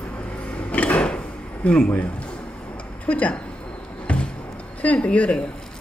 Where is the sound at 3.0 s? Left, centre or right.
Left.